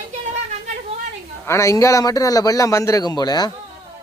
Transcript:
ஆனால் இங்கால மட்டும் நல்ல வெள்ளம் வந்திருக்கும் போல.